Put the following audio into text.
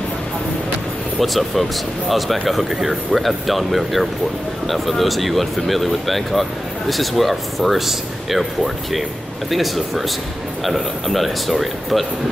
What's up, folks? Oz Bangkok Hooker here. We're at Don Mueang Airport. Now, for those of you unfamiliar with Bangkok, this is where our first airport came. I think this is the first. I don't know. I'm not a historian. But